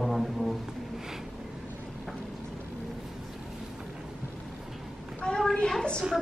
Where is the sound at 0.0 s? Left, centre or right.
Centre.